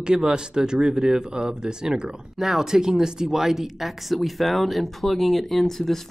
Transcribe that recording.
Give us the derivative of this integral. Now, taking this dy dx that we found and plugging it into this